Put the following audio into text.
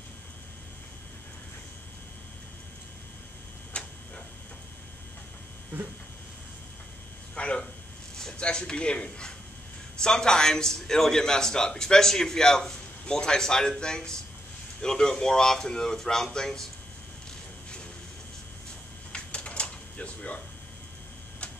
Yeah. It's actually behaving. Sometimes it'll get messed up, especially if you have multi-sided things. It'll do it more often than with round things. Yes, we are.